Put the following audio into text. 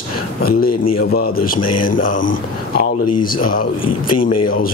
A litany of others, man. All of these females.